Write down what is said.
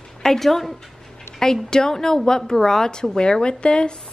I don't know what bra to wear with this.